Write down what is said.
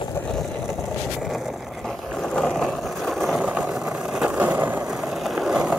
(no speech)